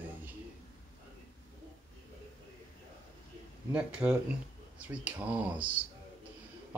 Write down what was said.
Net curtain, 3 cars.